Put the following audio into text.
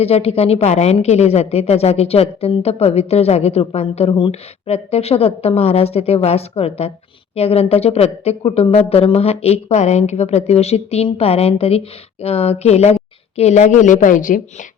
ज्या ठिकाणी पारायण केले जाते त्या जागेचे अत्यंत पवित्र जागेत रूपांतर होऊन प्रत्यक्ष दत्त महाराज तेथे वास करतात. या ग्रंथाचे प्रत्येक कुटुंबात दरमहा एक पारायण किंवा प्रतिवर्षी 3 पारायण तरी केल्या गेले पाहिजे.